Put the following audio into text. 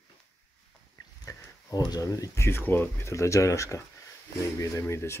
Hovlijoyimiz 200 kvadrat metrda joylashgan. Demak, bu yerda.